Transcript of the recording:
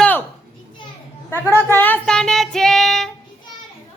તગડો કયા સ્થાને છે?